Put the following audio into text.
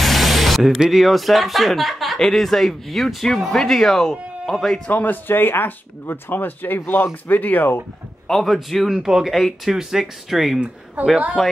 Videoception. It is a YouTube video of a Thomas J. Vlogs video of a Junebug 826 stream. Hello. We are